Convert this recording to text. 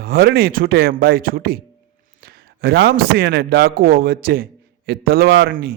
હરણી છૂટે એમ બાઈ છૂટી. રામસિંહ અને ડાકુઓ વચ્ચે એ તલવારની.